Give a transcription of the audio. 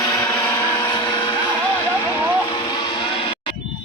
(no speech)